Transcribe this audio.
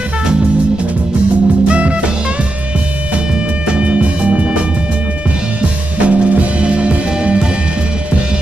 (no speech)